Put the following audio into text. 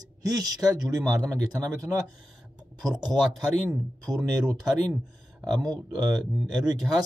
Ҳеҷ кас ҷулӯи мардама гирифта наметавонад. Пурқувваттарин, пурнерӯтарин нерӯе ки ҳаст.